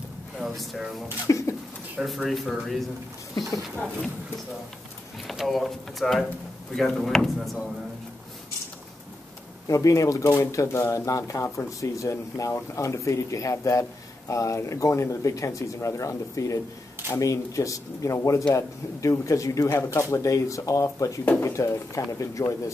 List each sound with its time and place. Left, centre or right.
0.4 s speech: centre
1.2 s speech: left
2.0 s speech: centre
5.3 s speech: centre
9.7 s speech: left